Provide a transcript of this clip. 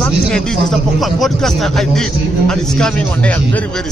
Something I did, it's a podcast that I did, and it's coming on air very, very.